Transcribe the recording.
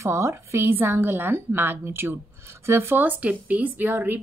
For phase angle and magnitude. So the first step is we are